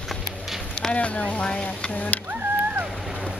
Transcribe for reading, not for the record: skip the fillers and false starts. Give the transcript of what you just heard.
I don't know why, actually.